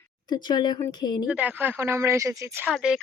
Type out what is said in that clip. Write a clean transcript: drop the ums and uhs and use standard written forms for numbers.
তো চলো এখন খেয়ে নিই। তো দেখো এখন আমরা এসেছি ছাদে।